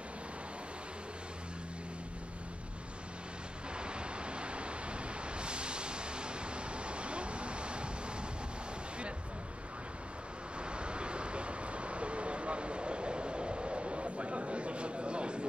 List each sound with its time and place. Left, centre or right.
3.7 s waves: right
5.4 s vehicle: right
10.6 s vehicle: right